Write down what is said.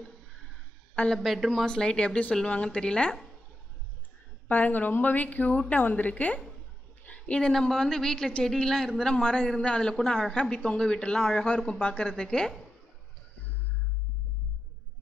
அதில் பெட்ரூமாஸ் லைட் எப்படி சொல்லுவாங்கன்னு தெரியல. பாருங்கள், ரொம்பவே க்யூட்டாக வந்திருக்கு. இது நம்ம வந்து வீட்டில் செடியெலாம் இருந்ததுன்னா, மரம் இருந்தால் அதில் கூட அழகாக அப்படி தொங்க விட்டுடலாம், அழகாக இருக்கும் பார்க்குறதுக்கு.